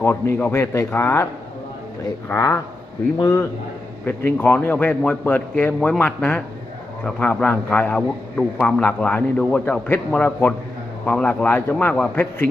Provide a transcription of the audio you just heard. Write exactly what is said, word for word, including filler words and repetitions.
กตนี่ก็เพศเตะขา เตะขาฝีมือเพชรสิงขอนนี่ประเภทมวยเปิดเกมมวยหมัดนะฮะ สภาพร่างกายอาวุธดูความหลากหลายนี่ดูว่าเจ้าเพชรมรกตความหลากหลายจะมากกว่าเพชรสิง